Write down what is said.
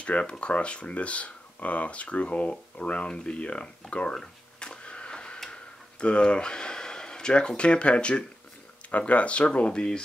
Strap across from this screw hole around the guard. The Jackal Camp Hatchet, I've got several of these.